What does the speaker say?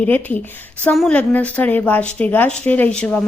ધીરેથી સમૂહ લગ્ન સ્થળે વાજતે ગાજતે લઈ જવામાં.